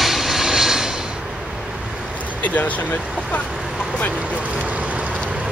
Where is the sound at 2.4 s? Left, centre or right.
Left.